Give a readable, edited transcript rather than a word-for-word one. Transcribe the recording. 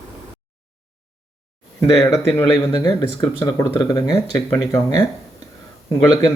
இந்த இடத்தின் விலை வந்துங்க டிஸ்கிரிப்ஷனில் கொடுத்துருக்குதுங்க, செக் பண்ணிக்கோங்க. உங்களுக்கு.